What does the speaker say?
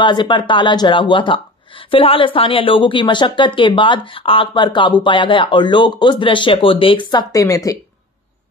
दरवाजे पर ताला जड़ा हुआ था। फिलहाल स्थानीय लोगों की मशक्कत के बाद आग पर काबू पाया गया और लोग उस दृश्य को देख सकते में थे।